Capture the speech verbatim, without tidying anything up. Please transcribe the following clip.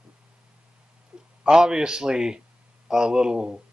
Obviously, a little.